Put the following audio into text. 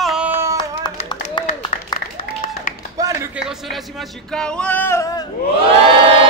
Barulho quem gostou das rimas de Cauã.